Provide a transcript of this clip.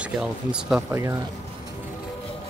Skeleton stuff I got.